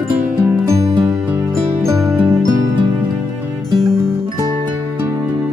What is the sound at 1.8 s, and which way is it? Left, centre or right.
Music, right.